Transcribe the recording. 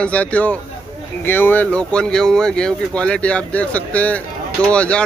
साथियों गेहूँ है, लोकवन गेहूँ है। गेहूँ की क्वालिटी आप देख सकते हैं। 2000।